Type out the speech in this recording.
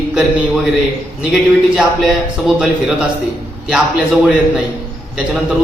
करणी वगैरे निगेटिव्हिटी जी आपल्या सभोवताली फिरत असते ती आपल्या जवळ येत नाही. त्याच्यानंतर.